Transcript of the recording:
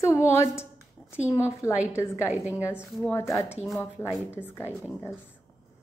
So what team of light is guiding us? What our team of light is guiding us?